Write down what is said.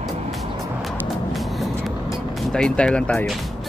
Hintay-hintay lang tayo.